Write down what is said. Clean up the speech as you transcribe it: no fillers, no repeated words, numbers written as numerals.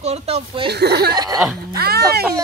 Cortó, pues. Ay.